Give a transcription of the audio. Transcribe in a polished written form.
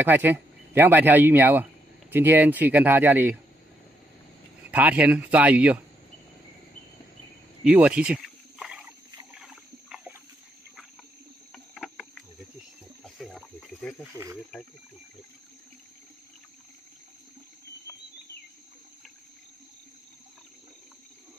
块钱，200条鱼苗啊！今天去跟他家里爬田抓鱼哟，鱼我提去。